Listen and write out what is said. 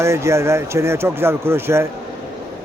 Karaciğer ve çeneye çok güzel bir kroşe.